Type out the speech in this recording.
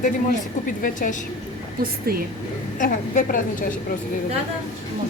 Дали може да си купи две чаши? Пустые. Ага, две празни чаши просто да й даде. Да. Може.